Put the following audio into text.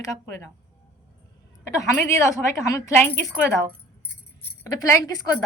Makeup করে নাও, একটু হামি দিয়ে দাও সবাইকে, হামি ফ্লাইং কিস করে দাও, একটু ফ্লাইং কিস করে দাও।